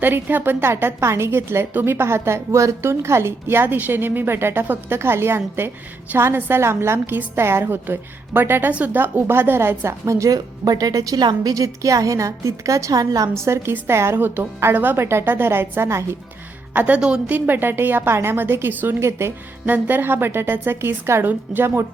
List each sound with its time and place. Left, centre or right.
0.0 s a woman's voice: right
9.0 s speech: right
13.4 s a woman's voice: right
16.7 s a woman's voice: right
18.9 s a woman's voice: right
19.6 s a woman's voice: right